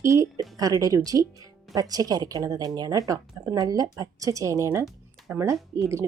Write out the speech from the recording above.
ഈ കറിയുടെ രുചി പച്ചയ്ക്ക് അരയ്ക്കണത് തന്നെയാണ് കേട്ടോ. അപ്പം നല്ല പച്ച ചേനയാണ് നമ്മൾ ഇതിന്.